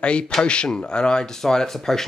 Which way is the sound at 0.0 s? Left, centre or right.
Left.